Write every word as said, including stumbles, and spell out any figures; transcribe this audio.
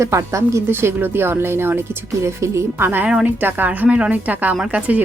পারতাম, কিন্তু সেগুলো দিয়ে অনলাইনে অনেক কিছু কিনে ফেলি। আনায়ের অনেক টাকা, আরহামের অনেক টাকা, আমার কাছে।